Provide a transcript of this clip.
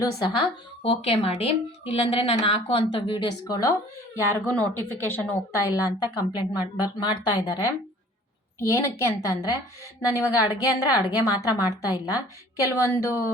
ಸಹ ಓಕೆ ಮಾಡಿ. ಇಲ್ಲಾಂದರೆ ನಾನು ಹಾಕುವಂಥ ವೀಡಿಯೋಸ್ಗಳು ಯಾರಿಗೂ ನೋಟಿಫಿಕೇಷನ್ ಹೋಗ್ತಾ ಇಲ್ಲ ಅಂತ ಕಂಪ್ಲೇಂಟ್ ಮಾಡ್ತಾ ಇದ್ದಾರೆ. ಏನಕ್ಕೆ ಅಂತಂದರೆ, ನಾನಿವಾಗ ಅಡುಗೆ ಅಂದರೆ ಅಡುಗೆ ಮಾತ್ರ ಮಾಡ್ತಾ ಇಲ್ಲ, ಕೆಲವೊಂದು.